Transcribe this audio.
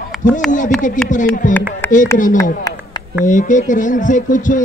Throw हुआ wicket keeper and पर, एक रन आउट। तो एक एक रन से कुछ।